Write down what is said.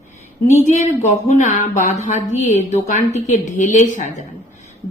নিজের গহনা বাধা দিয়ে দোকানটিকে ঢেলে সাজান।